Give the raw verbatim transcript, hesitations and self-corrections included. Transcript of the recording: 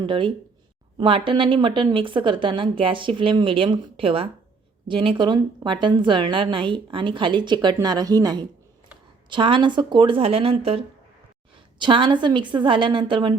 मंडळी, वाटण आणि मटण मिक्स करताना गॅसची फ्लेम मिडियम ठेवा, जेणेकरून वाटण जळणार नाही आणि खाली चिकटणारही नाही. छान असं कोट झाल्यानंतर, छान असं मिक्स झाल्यानंतर.